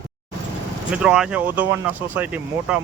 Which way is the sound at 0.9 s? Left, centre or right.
Centre.